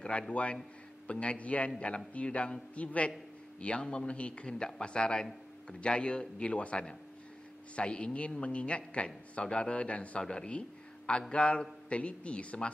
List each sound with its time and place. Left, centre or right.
0.3 s a man's voice: left